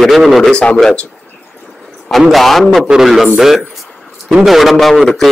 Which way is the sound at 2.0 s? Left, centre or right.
Centre.